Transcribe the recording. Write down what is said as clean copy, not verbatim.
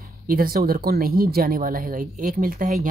इधर से उधर को नहीं जाने वाला है गाइस। एक मिलता है।